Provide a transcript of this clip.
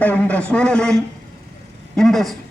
என்ற சூழலில் இந்த